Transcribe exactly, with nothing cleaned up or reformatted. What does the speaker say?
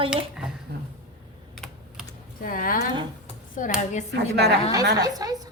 예. 자, 썰 하겠습니다. 하지 마라, 하지 마라.